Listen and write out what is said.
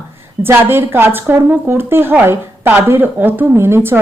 যাদের কাজকর্ম করতে হয় তাদের অত মেনে চলা।